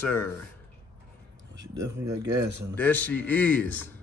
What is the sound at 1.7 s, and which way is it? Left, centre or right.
Speech, right.